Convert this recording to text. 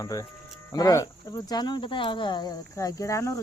ರೀ ಅಂದ್ರೆ ರುಜಾನು ಹಿಡ್ದ ಗಿಡಾನು.